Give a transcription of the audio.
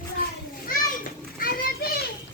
Ay, Arabi.